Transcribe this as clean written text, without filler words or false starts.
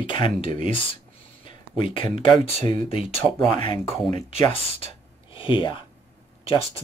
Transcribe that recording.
We can do is we can go to the top right hand corner just here, just to